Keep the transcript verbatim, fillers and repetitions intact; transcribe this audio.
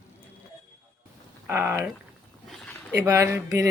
আর এবার বেড়ে।